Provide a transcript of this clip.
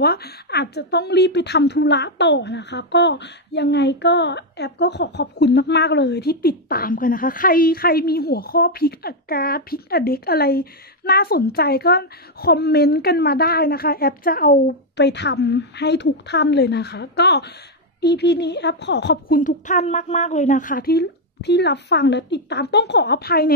ว่าอาจจะต้องรีบไปทำธุระต่อนะคะ ก็ยังไงก็แอปก็ขอขอบคุณมากๆเลยที่ติดตามกันนะคะ ใครมีหัวข้อ pick a card pick a deck อะไรน่าสนใจก็คอมเมนต์กันมาได้นะคะ แอปจะเอาไปทำให้ทุกท่านเลยนะคะ ก็ EP นี้แอปขอขอบคุณทุกท่านมากๆเลยนะคะ ที่รับฟังและติดตามต้องขออภัยใน